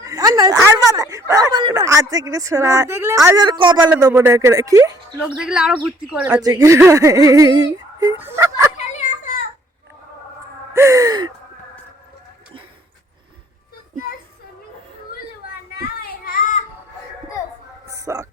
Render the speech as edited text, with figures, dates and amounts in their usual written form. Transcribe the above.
আর আছে কি সরা, আমি আর কপালে দেবো না এখানে। কি? লোক দেখলে আরো ভর্তি করে। আছে কি?